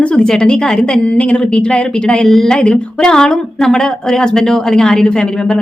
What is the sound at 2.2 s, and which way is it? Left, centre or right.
Speech, centre.